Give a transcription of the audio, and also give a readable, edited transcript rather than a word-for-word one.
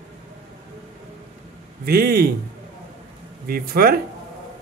V, V for.